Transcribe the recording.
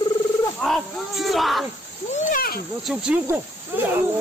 Cium-cium ko.